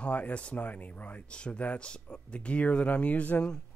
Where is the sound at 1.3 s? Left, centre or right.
Left.